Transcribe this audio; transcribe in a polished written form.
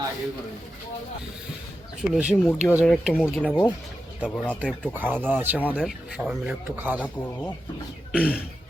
চলে এসে মুরগি বাজারে একটা মুরগি নেবো, তারপর রাতে একটু খাওয়া দাওয়া আছে আমাদের, সবাই মিলে একটু খাওয়া দাওয়া করবো।